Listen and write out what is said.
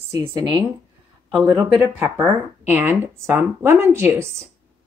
Seasoning, a little bit of pepper, and some lemon juice.